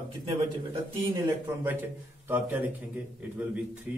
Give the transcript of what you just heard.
अब कितने बचे बेटा? 3 इलेक्ट्रॉन बचे। तो आप क्या लिखेंगे? It will be 3।